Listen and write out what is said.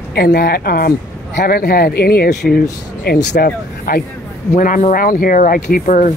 And that haven't had any issues and stuff. When I'm around here, I keep her.